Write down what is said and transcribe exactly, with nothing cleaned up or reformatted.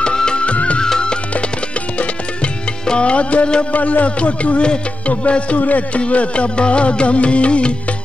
ආදර බල කොටුවේ ඔබ සුරැකිව තබා ගමි.